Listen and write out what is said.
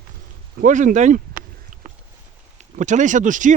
Кожен день почалися дощі.